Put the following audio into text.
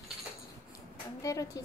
맘대로.